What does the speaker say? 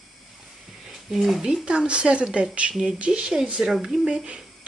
Witam serdecznie. Dzisiaj zrobimy